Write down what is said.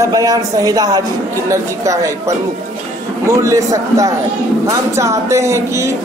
बयान शहीदा हाजी किन्नर जी का है, प्रमुख मोड़ ले सकता है। हम चाहते हैं कि।